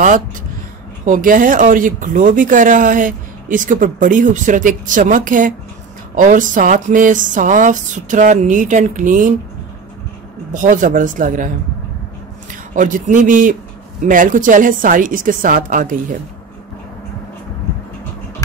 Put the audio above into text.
हो गया है और ये ग्लो भी कर रहा है। इसके ऊपर बड़ी खूबसूरत एक चमक है और साथ में साफ सुथरा neat and clean, बहुत ज़बरदस्त लग रहा है। और जितनी भी मैल कुचैल है सारी इसके साथ आ गई है।